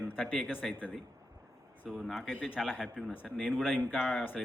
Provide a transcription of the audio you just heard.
30 acres అవుతుంది. So నాకైతే చాలా హ్యాపీగా ఉన్నది సార్. నేను కూడా ఇంకా అసలు.